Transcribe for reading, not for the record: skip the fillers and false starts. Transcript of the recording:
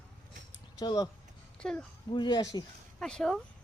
চলো চলো ঘুরে আসি। আসো।